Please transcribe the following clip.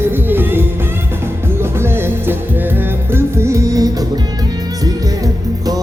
ลบแลกแจกแถมหรือฟรีขอบคุณครับ CF ขอ